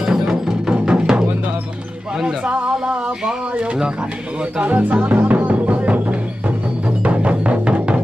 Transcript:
बन्द अब बन्द। ल अब।